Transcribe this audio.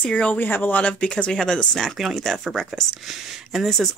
Cereal we have a lot of because we have that as a snack. We don't eat that for breakfast. And this is